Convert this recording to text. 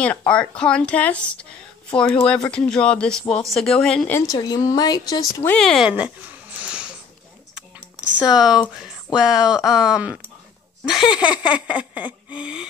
An art contest for whoever can draw this wolf, so go ahead and enter. You might just win. So, well,